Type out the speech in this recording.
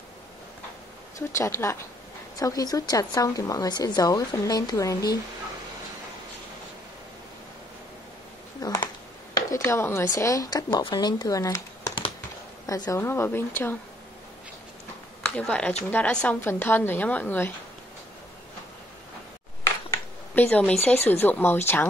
Rút chặt lại. Sau khi rút chặt xong thì mọi người sẽ giấu cái phần len thừa này đi. Rồi, tiếp theo mọi người sẽ cắt bỏ phần len thừa này và giấu nó vào bên trong. Như vậy là chúng ta đã xong phần thân rồi nhé mọi người. Bây giờ mình sẽ sử dụng màu trắng.